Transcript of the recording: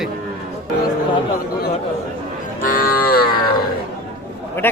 ওটা।